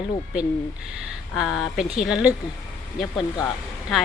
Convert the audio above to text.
รูปเป๋นตี้ระลึก เดี๋ยวเปิ้นก็ถ่า